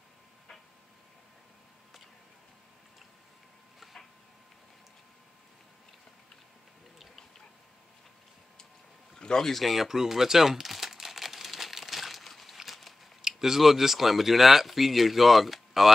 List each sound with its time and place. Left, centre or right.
9.1 s a sound: centre
9.5 s crumpling: centre
12.6 s biting: centre
13.4 s speech: centre